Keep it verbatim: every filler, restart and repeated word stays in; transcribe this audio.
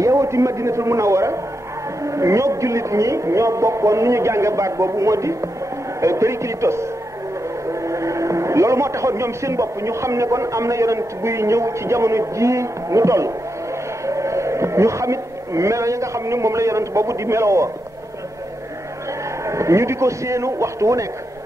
Yawuti Madinatul Munawwara ñoo jullit ñi ñoo bokkoon nu ñu jànge baat boobu, moo di Périclitos. Loolu moo taxoon ñoom seen bopp ñu xam ne kon am na yonent buy ñëw ci jamono jii nu toll. Ñu xamit melo yi nga xam ne moom la yonent boobu di melowoo, ñu di ko séenu waxtu wu nekk.